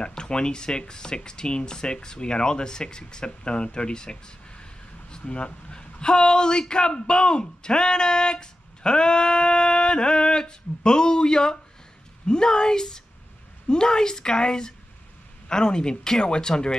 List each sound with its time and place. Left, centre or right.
0.0 s a man's voice: left